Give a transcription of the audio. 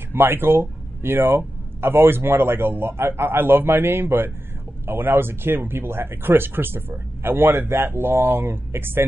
Michael, you know. I've always wanted like I love my name, but when I was a kid, when people had Christopher, I wanted that long extension.